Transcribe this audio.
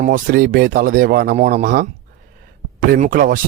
నమో శ్రీ బేతాళదేవ నమో నమః. ప్రముఖుల.